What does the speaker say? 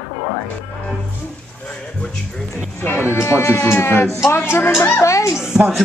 Somebody to punch us in the face. Punch him in the face! Punch him.